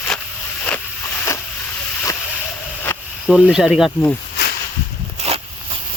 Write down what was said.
40 আড়ি কাটমু।